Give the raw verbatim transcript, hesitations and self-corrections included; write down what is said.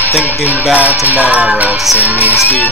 Thinking about tomorrow, singing sweet.